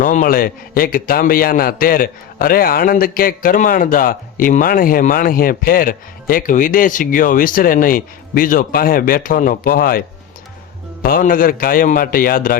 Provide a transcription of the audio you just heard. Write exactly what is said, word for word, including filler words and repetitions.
ન મળે એક તાંબિયાના તેર. અરે આણંદ કે કરમાણદા ઈ માણહે માણહે ફેર. એક વિદેશ ગયો વિસરે નહીં, બીજો પાહે બેઠો નો પોહાય. ભાવનગર કાયમ માટે યાદ રાખ.